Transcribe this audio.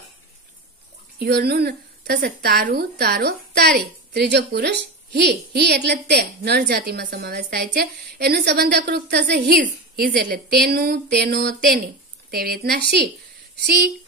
યોરનું થશે તારું, તારો, તારી. ત્રીજો પુરુષ હી. હી એટલે તે, નર જાતિમાં સમાવેશ થાય છે. એનું સંબંધક રૂપ થશે his. His એટલે તેનું, તેનો, તેની. તેવી રીતના શી. શી.